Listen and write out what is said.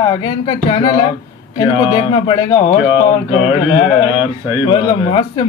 आ गया, इनका चैनल है, इनको देखना पड़ेगा। हॉर्स पावर गाड़ी है यार, सही बात है। मतलब मस्त से।